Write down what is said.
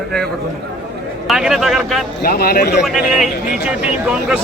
രേഖപ്പെടുത്തുന്നു. ബാങ്കിനെ തകർക്കാൻ കൂട്ടുമുന്നണിയായി ബിജെപിയും കോൺഗ്രസും.